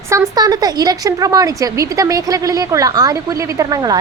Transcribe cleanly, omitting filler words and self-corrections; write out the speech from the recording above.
സംസ്ഥാനത്ത് ഇലക്ഷൻ പ്രമാണിച്ച് വിവിധ മേഖലകളിലേക്കുള്ള ആനുകൂല്യ വിതരണങ്ങൾ.